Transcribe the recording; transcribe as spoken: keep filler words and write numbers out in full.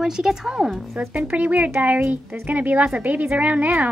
when she gets home. So it's been pretty weird, diary. There's gonna be lots of babies around now.